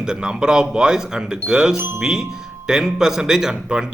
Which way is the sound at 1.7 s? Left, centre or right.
Right.